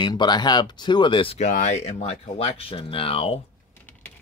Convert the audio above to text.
But I have two of this guy in my collection now.